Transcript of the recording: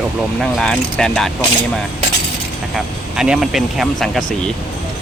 อบรมนั่งร้าน standard พวกนี้มานะครับ อันนี้มันเป็นแคมป์สังกะสี